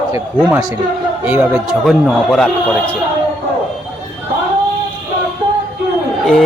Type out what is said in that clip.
ঘুম আসেনি, এইভাবে জঘন্য অপরাধ করেছে।